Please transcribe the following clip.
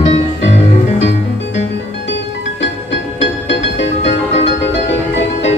(no speech)